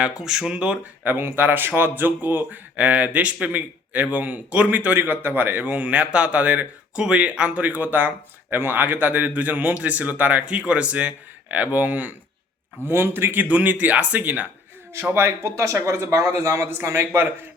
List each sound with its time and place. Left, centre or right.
0.0 s speech: centre
1.0 s speech: right
5.6 s speech: right
12.8 s speech: right
15.1 s a man's voice: right
16.7 s speech: right